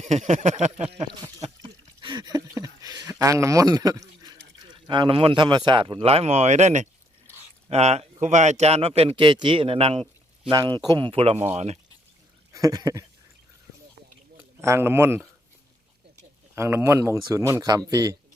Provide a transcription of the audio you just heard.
อ่างน้ำมนต์ อ่างน้ำมนต์ธรรมศาสตร์พุ่นหลายหม้ออยู่เด้นี่ ครูบาอาจารย์มาเป็นเกจิเนี่ย นั่งคุมผู้ละหม้อนี่ อ่างน้ำมนต์ อ่างน้ำมนต์หม่องสวดมนต์ข้ามปี